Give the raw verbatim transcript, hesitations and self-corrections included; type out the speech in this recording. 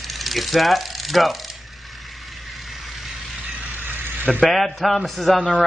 Get set, go. The bad Thomas is on the right.